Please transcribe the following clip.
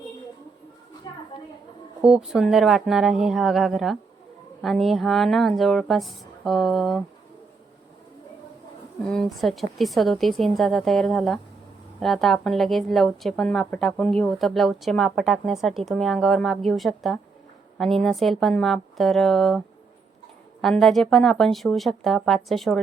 खूप सुंदर वाटणार आहे हा घागरा. आणि हा ना जवळपास 36-37 इंचाचा तयार झाला. तर आता आपण लगेच ब्लाऊजचे पण माप टाकून घेऊ. तर ब्लाऊजचे माप टाकण्यासाठी तुम्ही अंगावर माप घेऊ शकता आणि नसेल पण माप तर अंदाजे पण आपण शिवू शकता. 5चं शोल्डर.